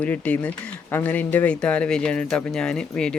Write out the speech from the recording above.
ഊരിട്ടീന്ന്. അങ്ങനെ എന്റെ വൈത്താലെ വരികയാണ് കേട്ടോ. അപ്പോൾ ഞാൻ വീഡിയോ.